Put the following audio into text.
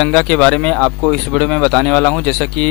के बारे में आपको इस वीडियो में बताने वाला हूं। जैसा कि